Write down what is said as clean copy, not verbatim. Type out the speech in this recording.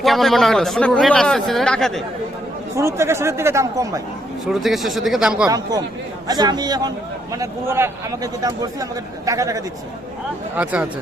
কেমন মনে হলো? শুরুর রেট আসতেছে? টাকাতে শুরু থেকে শেষের দিকে দাম কম ভাই। শুরু থেকে শেষের দিকে দাম কম। দাম কম। আচ্ছা, আমি এখন মানে গুরুরা আমাকে যে দাম বলছি, আমাকে টাকা টাকা দিচ্ছে। আচ্ছা আচ্ছা।